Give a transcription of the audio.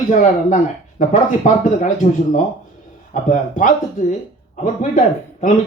செயலாளர் இருந்தாங்க. இந்த படத்தை பார்ப்பதற்கு அழைச்சி வச்சுருந்தோம். அப்போ பார்த்துட்டு அவர் போயிட்டார். தலைமை.